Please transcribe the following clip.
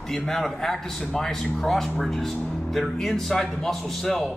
The amount of actin and myosin cross bridges that are inside the muscle cell.